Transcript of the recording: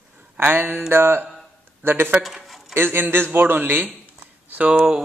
And the defect is in this board only. So